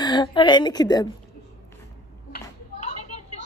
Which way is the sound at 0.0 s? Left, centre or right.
Centre.